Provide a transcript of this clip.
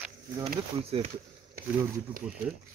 இது வந்து full safe. இது ஒரு ஜிப்பு போட்டு.